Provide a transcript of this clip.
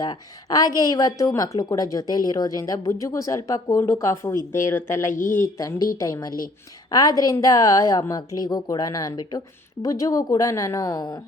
ಹಾಗೆ ಇವತ್ತು ಮಕ್ಕಳು ಕೂಡ ಜೊತೇಲಿರೋದ್ರಿಂದ ಬುಜ್ಜುಗೂ ಸ್ವಲ್ಪ ಕೋಲ್ಡು ಕಾಫು ಇದ್ದೇ ಇರುತ್ತಲ್ಲ ಈ ಥಂಡಿ ಟೈಮಲ್ಲಿ. ಆದ್ದರಿಂದ ಮಕ್ಕಳಿಗೂ ಕೂಡ ಅಂದ್ಬಿಟ್ಟು ಬುಜ್ಜುಗೂ ಕೂಡ ನಾನು.